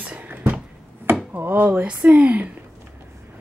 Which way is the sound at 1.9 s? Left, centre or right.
Right.